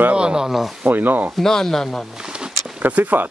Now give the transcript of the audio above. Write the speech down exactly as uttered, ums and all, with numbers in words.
No, no, no. Oh no. No, no, no, no. Cazzo hai fatto?